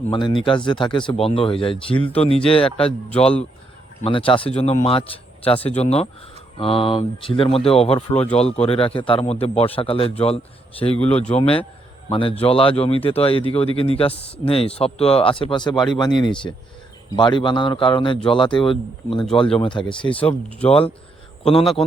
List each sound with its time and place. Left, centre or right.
0.1 s a man's voice: centre
2.7 s speech: centre
4.0 s a man's voice: centre
8.1 s speech: centre
8.4 s a man's voice: left
11.0 s speech: centre
11.3 s a man's voice: left
20.1 s speech: centre
20.7 s a man's voice: left